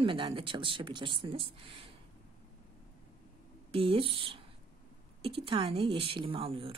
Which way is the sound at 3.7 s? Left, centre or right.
Right.